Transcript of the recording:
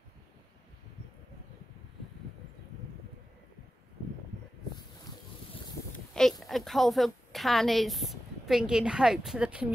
Coalville Can is bringing hope to the community.